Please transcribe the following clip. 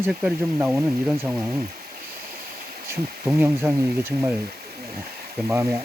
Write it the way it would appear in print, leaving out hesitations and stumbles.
색깔이 좀 나오는 이런 상황. 참 동영상이 이게 정말 그 마음에.